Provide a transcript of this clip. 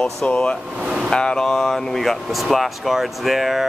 Also add on, we got the splash guards there.